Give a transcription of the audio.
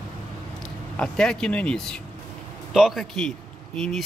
Até aqui no início. Toca aqui em